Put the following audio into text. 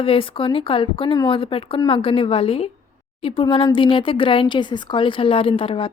వేసుకొని కలుపుకొని మూత పెట్టుకొని మగ్గనివ్వాలి. ఇప్పుడు మనం దీన్ని అయితే గ్రైండ్ చేసేసుకోవాలి చల్లారిన తర్వాత.